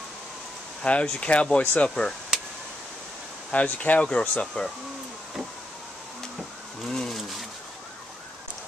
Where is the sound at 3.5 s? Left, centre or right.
Left.